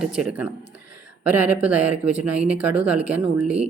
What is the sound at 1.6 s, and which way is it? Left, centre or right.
Speech, centre.